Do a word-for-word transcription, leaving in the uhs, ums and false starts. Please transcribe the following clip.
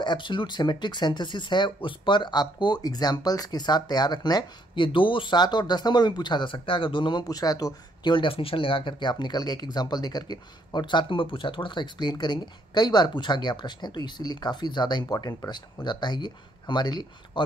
Absolute symmetric synthesis है उस पर आपको एग्जाम्पल्स के साथ तैयार रखना है। ये दो, सात और दस नंबर में पूछा जा सकता है। अगर दो नंबर में पूछ रहा है तो केवल डेफिनेशन लगा करके आप निकल गए एक एग्जाम्पल दे करके, और सात नंबर पूछा थोड़ा सा एक्सप्लेन करेंगे। कई बार पूछा गया प्रश्न है तो इसीलिए काफ़ी ज़्यादा इंपॉर्टेंट प्रश्न हो जाता है ये हमारे लिए। और।